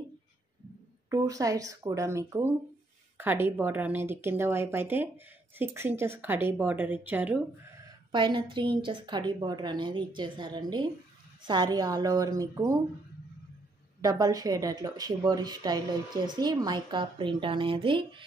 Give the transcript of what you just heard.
Two sides కూడా మీకు khadi border అనేది, కింద వైపు అయితే 6 ఇంచెస్ ఖడీ బార్డర్ ఇచ్చారు, పైన 3 ఇంచెస్ ఖడీ బార్డర్ అనేది ఇచ్చేసారండి. శారీ ఆల్ ఓవర్ మీకు డబల్ షేడర్లో షిబోరి స్టైల్లో ఇచ్చేసి మైకా ప్రింట్ అనేది.